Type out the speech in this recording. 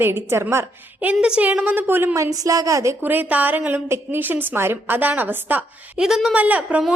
എഡിറ്റർമാർ. എന്ത് ചെയ്യണമെന്ന് പോലും മനസ്സിലാകാതെ കുറെ താരങ്ങളും ടെക്നീഷ്യൻസ്മാരും. അതാണ് അവസ്ഥ. ഇതൊന്നുമല്ല.